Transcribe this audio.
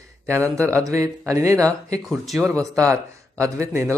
त्यानंतर अद्वैत आणि नैना हे खुर्चीवर बसतात. अद्वैत नैनाला.